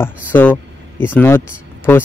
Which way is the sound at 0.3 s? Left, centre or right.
Centre.